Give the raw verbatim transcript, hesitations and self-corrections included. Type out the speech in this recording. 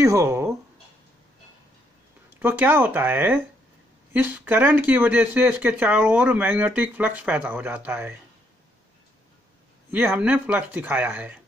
हो तो क्या होता है, इस करंट की वजह से इसके चारों ओर मैग्नेटिक फ्लक्स पैदा हो जाता है। ये हमने फ्लक्स दिखाया है।